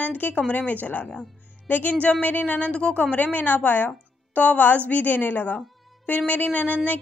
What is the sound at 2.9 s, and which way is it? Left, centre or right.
A woman's voice, left.